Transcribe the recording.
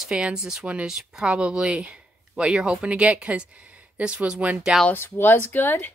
Fans, this one is probably what you're hoping to get because this was when Dallas was good.